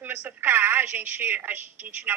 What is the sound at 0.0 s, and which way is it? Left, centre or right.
A woman's voice, right.